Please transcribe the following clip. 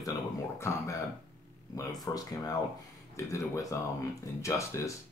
Done it with Mortal Kombat when it first came out. They did it with Injustice.